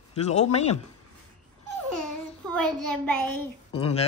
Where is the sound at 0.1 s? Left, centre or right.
Centre.